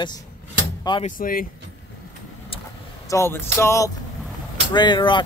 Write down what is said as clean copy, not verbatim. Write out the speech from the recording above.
Obviously, it's all installed, ready to rock.